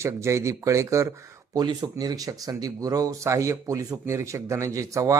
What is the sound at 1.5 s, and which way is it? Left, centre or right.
Speech, right.